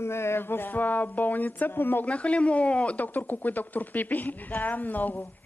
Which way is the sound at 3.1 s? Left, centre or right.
Left.